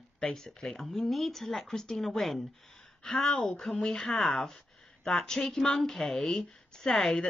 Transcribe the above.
basically. And we need to let Christina win. How can we have that cheeky monkey say that